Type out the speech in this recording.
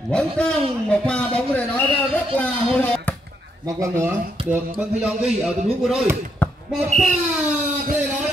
Vẫn còn một pha bóng có thể nói ra rất là hồi hộp. Một lần nữa được Bân Phi ghi ở tình huống vừa rồi. Một pha có thể nói.